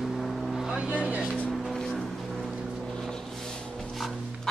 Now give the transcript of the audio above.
Oh, yeah.